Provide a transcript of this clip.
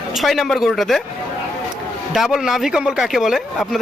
6 নম্বর গরুটাতে double নাভি কম্বল কাকে বলে আপনাদের।